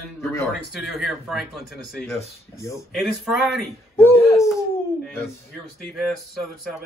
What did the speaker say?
Recording studio here in Franklin, Tennessee. Yes. Yep. It is Friday. Yes. And here with Steve Hess, Southern Salvation.